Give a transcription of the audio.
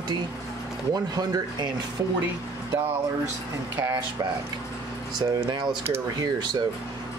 $140 in cash back. So now let's go over here. So